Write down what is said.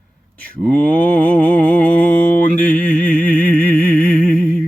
주님.